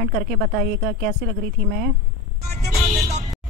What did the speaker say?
करके बताइएगा कैसी लग रही थी मैं।